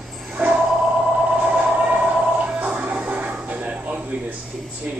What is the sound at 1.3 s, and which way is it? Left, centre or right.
Music, right.